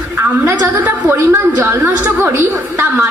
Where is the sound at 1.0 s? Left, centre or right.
Right.